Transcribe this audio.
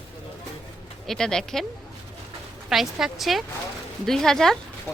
এটা দেখেন, প্রাইস থাকছে 2000।